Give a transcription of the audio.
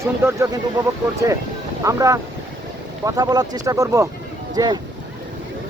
সৌন্দর্য কিন্তু উপভোগ করছে। আমরা কথা বলার চেষ্টা করব যে।